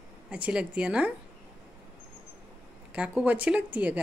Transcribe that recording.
अच्छी लगती है ना? काकू को अच्छी लगती है।